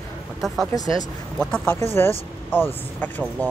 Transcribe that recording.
What the fuck is this? What the fuck is this? Oh, this is extra long.